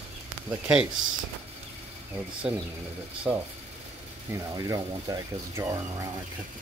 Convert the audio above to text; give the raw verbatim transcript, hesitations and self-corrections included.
The case of the sending unit itself. You know, you don't want that because jarring around, it could